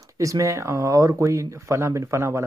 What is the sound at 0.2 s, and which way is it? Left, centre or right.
Speech, right.